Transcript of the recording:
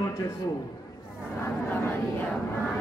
Gesù. Santa Maria,